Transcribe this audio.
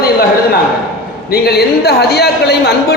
எழுதுனாங்க, நீங்கள் எந்த ஹதியாக்களையும் அன்பு.